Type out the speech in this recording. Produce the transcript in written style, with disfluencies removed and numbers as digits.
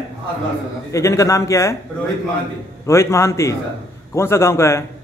Agent का नाम क्या है? रोहित महांती। रोहित महांती। कौन सा गांव का है?